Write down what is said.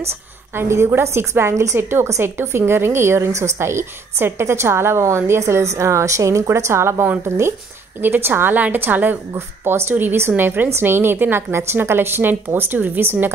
And ఇది కూడా 6 bangle set, ఒక set finger ring, ear rings వస్తాయి. సెట్ అయితే చాలా బాగుంది అసలు, షైనింగ్ కూడా చాలా బాగుంటుంది. ఇదైతే చాలా అంటే చాలా పాజిటివ్ రివ్యూస్ ఉన్నాయి ఫ్రెండ్స్. నేనైతే నాకు నచ్చిన collection and positive reviews ఉన్న.